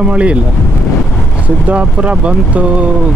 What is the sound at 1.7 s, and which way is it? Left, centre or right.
Speech, right.